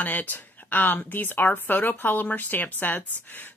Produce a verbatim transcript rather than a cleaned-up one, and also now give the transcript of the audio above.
It. Um, these are photopolymer stamp sets.